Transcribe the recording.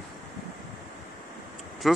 Tschüss.